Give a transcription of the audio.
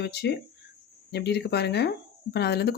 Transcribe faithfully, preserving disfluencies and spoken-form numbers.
வச்சு எப்படி இருக்குது பாருங்கள். இப்போ நான் அதுலேருந்து.